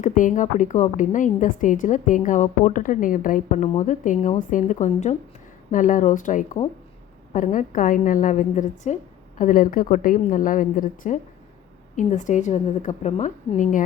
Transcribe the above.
தேங்காய் பிடிக்கும் அப்படின்னா இந்த ஸ்டேஜில் தேங்காவை போட்டுட்டு நீங்கள் ட்ரை பண்ணும்போது தேங்காவும் சேர்ந்து கொஞ்சம் நல்லா ரோஸ்ட் ஆகிக்கும். பாருங்கள், காய் நல்லா வெந்துருச்சு. அதில் இருக்க கொட்டையும் நல்லா வெந்துருச்சு. இந்த ஸ்டேஜ் வந்ததுக்கப்புறமா நீங்கள்